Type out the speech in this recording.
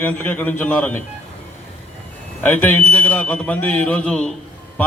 గంటలకే ఇక్కడి నుంచి ఉన్నారని. అయితే ఇంటి దగ్గర కొంతమంది ఈరోజు.